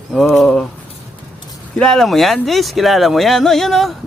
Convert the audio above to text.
Oh. Kilala mo yan, Jace? Kilala mo yan, no? Yan, oh.